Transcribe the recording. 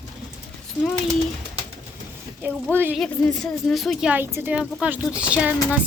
Ну і як знесуть яйця, то я вам покажу, тут ще у нас.